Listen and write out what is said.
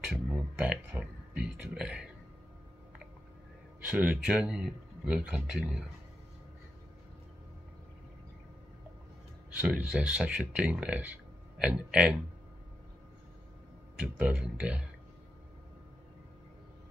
To move back from B to A. So the journey will continue. So is there such a thing as an end to birth and death?